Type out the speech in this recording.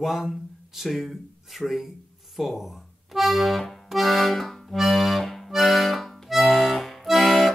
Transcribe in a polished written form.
1, 2, 3, 4.